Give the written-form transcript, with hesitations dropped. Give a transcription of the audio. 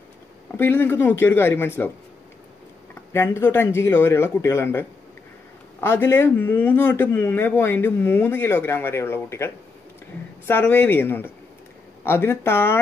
അപ്പോൾ ഇതിൽ നിങ്ങൾക്ക് നോക്കിയ ഒരു കാര്യം മനസ്സിലാവും. 2 തൊട്ട് 5 കിലോ വരെയുള്ള കുട്ടികളുണ്ട്. അതിൽ 3 തൊട്ട് 3.3 കിലോഗ്രാം വരെയുള്ള കുട്ടികൾ സർവൈവ് ചെയ്യുന്നുണ്ട്. അതിന് താഴെ.